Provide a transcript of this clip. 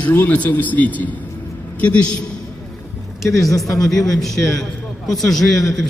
Живу на цьому світі. Kiedyś zastanowiłem się, po co żyję na tym.